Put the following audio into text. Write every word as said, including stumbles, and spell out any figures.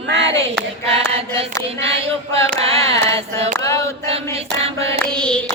મારે એકાદશીના ઉપવાસ, વહુ તમે સાંભળી.